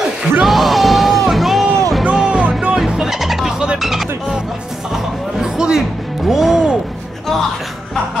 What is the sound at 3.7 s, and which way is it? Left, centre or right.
Speech, centre.